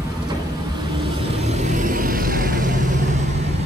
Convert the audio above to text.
(no speech)